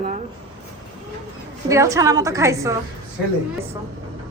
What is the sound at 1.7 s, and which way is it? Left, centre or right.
A woman's voice, centre.